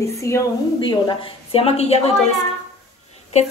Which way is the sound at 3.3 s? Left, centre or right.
Left.